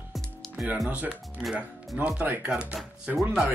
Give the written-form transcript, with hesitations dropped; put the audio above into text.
Mira, no sé, mira, no trae carta. Segunda vez.